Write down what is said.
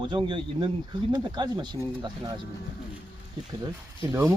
모종 있는 흙 있는 데까지만 심는다 생각하시면 돼요. 깊이를 너무.